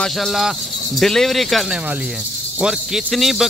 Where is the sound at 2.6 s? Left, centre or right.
Centre.